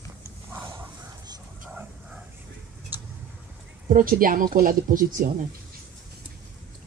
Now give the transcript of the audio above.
Procediamo con la deposizione.